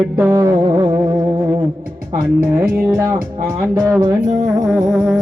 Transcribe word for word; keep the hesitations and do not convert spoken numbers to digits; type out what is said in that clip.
அண்ணன் இல்லா ஆண்டவனோ.